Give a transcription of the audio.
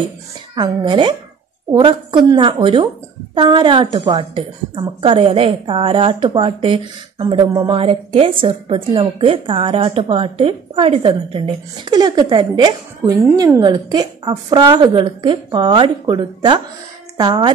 അങ്ങനെ ഉറക്കുന്ന ഒരു താരാട്ടുപാട്ട്. നമുക്കറിയാലേ താരാട്ടുപാട്ട്, നമ്മുടെ ഉമ്മമാരൊക്കെ ചെറുപ്പത്തിൽ നമുക്ക് താരാട്ടുപാട്ട് പാടി തന്നിട്ടുണ്ട്. ഇതിലൊക്കെ തന്റെ കുഞ്ഞുങ്ങൾക്ക് അഫ്രാഹുകൾക്ക് പാടിക്കൊടുത്ത.